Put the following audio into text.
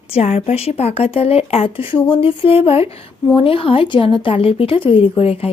চারপাশে পাকা তালের এত সুগন্ধি ফ্লেভার, মনে হয় যেন তালের পিঠা তৈরি করে খাই।